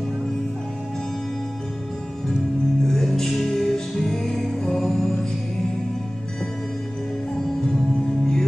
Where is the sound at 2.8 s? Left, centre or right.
Centre.